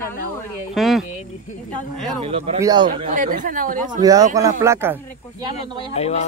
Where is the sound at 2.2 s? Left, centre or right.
Right.